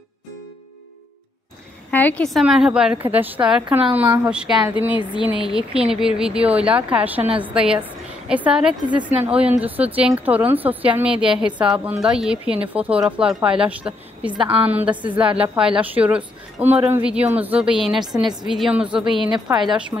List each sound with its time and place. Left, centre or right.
1.9 s a woman's voice: centre
3.6 s a woman's voice: centre
3.9 s a woman's voice: centre
4.9 s speech: centre
5.9 s a woman's voice: centre
14.3 s a woman's voice: centre
14.6 s a woman's voice: centre